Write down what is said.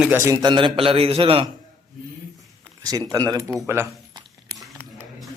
Nag-asinta na rin pala rito, sir, ano? Asinta na rin po pala.